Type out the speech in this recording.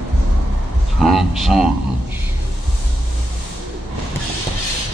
10 seconds.